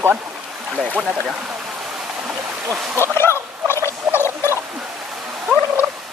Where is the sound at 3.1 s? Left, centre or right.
Left.